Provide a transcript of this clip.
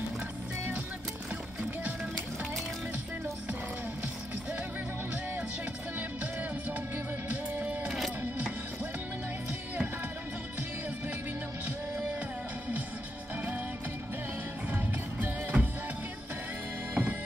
I stay on the beat, you can count on me. I ain't missing no steps. 'Cause every romance shakes and it bends, don't give a damn. When the night's here, I don't do tears, baby, no chance. I could dance, I could dance, I could dance.